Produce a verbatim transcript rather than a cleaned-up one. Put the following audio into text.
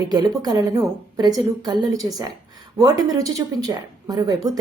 గెలుపు కలలను ప్రజలు కల్లలు చేశారు. ఓటమి రుచి చూపించారు. మరోవైపు.